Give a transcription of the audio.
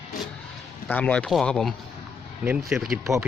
ตามรอยพ่อครับผม เน้นเศรษฐกิจพอเพียง